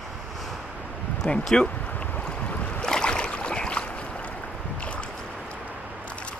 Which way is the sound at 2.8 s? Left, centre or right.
Centre.